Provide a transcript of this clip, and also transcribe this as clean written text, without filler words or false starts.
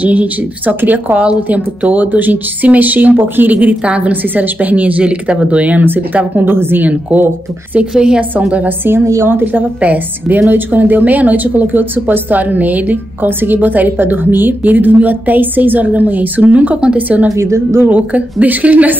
A gente só queria colo o tempo todo, a gente se mexia um pouquinho, ele gritava, não sei se era as perninhas dele que tava doendo, se ele tava com dorzinha no corpo. Sei que foi reação da vacina e ontem ele tava péssimo. De noite, quando deu meia-noite, eu coloquei outro supositório nele, consegui botar ele pra dormir e ele dormiu até as 6 horas da manhã. Isso nunca aconteceu na vida do Luca, desde que ele nasceu.